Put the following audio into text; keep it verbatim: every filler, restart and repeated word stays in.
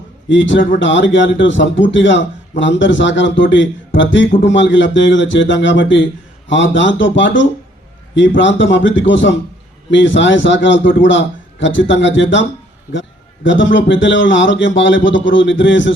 ఈ ఇచ్చినటువంటి ఆరు గ్యారెంటీలు సంపూర్తిగా మన అందరి సహకారంతో ప్రతి కుటుంబానికి లబ్ధి అయ్యే విధంగా చేద్దాం. కాబట్టి ఆ దాంతో పాటు ఈ ప్రాంతం అభివృద్ధి కోసం మీ సహాయ సహకారాలతో కూడా ఖచ్చితంగా చేద్దాం. గ- గతంలో పెద్దలు ఎవరైనా ఆరోగ్యం బాగలేకపోతే ఒకరోజు నిద్ర చేసే.